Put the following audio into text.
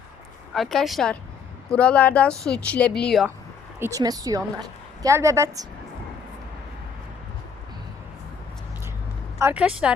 Arkadaşlar buralardan su içilebiliyor. İçme suyu onlar. Gel bebet. Arkadaşlar.